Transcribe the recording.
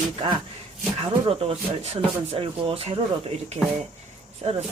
그러니까 가로로도 서너 번 썰고 세로로도 이렇게 썰어서.